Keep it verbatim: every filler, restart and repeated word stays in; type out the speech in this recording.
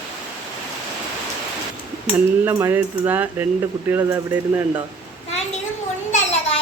നല്ല മഴയത്തതാ രണ്ട് കുട്ടികളിതാ ഇവിടെ ഇരുന്ന് കണ്ടോ. ഇത് മുണ്ടല്ല.